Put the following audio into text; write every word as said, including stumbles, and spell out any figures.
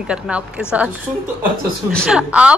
करना आपके साथ। सुन तो, अच्छा सुन तो। आप।